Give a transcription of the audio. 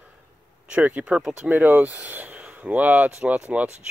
Cherokee purple tomatoes, lots and lots and lots of